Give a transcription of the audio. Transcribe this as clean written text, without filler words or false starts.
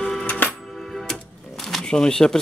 Что оно из себя